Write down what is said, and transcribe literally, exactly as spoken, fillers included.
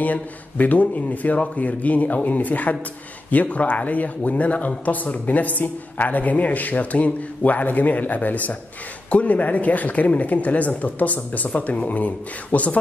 بدون ان في راقي يرجيني أو ان في حد يقرأ عليا، وان أنا انتصر بنفسي على جميع الشياطين وعلى جميع الابالسة. كل ما عليك يا أخي الكريم انك انت لازم تتصف بصفات المؤمنين، وصفات.